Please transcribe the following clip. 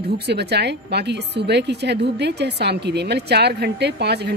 धूप से बचाएं। बाकी सुबह की चाहे धूप दें चाहे शाम की दें, माने 4 घंटे 5 घंटे।